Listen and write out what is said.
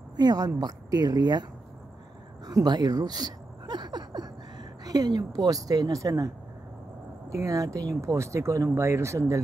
Ayan, bacteria. Virus. Ayan yung poste. Nasaan na? Tingnan natin yung poste ko anong virus ang dala.